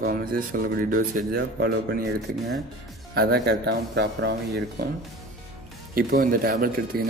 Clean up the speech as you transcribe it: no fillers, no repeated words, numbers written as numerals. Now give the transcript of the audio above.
Pharmacist சொல்லக்கூடிய டோசேஜை follow பண்ணி எடுத்துங்க. அதான் கரெக்டாகவும் ப்ராப்பராகவும் இருக்கும். இப்போது இந்த டேப்லெட் எடுத்திங்கன்னா.